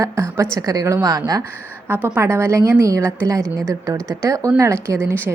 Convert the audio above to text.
പച്ചക്കറികളും വാങ്ങുക. അപ്പോൾ പടവലങ്ങ നീളത്തിൽ അരിഞ്ഞത് ഇട്ട് കൊടുത്തിട്ട് ഒന്ന് ഇളക്കിയതിന് ശേഷം.